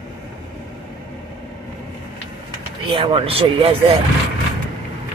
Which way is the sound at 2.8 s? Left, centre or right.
Right.